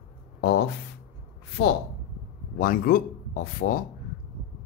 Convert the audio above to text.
of 4. One group of 4.